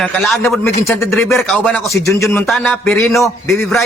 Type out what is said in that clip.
Kalaag na pud mig Enchanted River, kauban ako si Junjun Montana, Perino, Baby Brian.